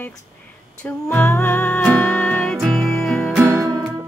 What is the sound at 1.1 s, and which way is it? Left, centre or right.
Music, left.